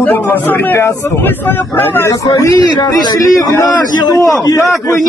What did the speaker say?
Будут вас препятствовать. Вы пришли в наш дом. Как вы не